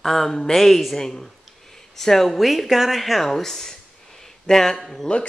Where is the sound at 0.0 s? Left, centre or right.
Centre.